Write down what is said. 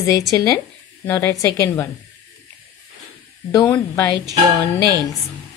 A, children. Now write second one. Don't bite your nails.